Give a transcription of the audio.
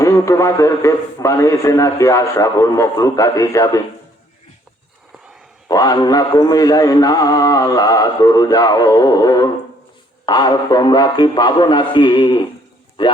তোমাদেরকে বানিয়েছে নাকি আশরাফুল মখলুকাত হিসাবে। ওয়ান্নাকুম ইলাইনা লা তুরজাউন। আর তোমরা কি ভাবো নাকি যে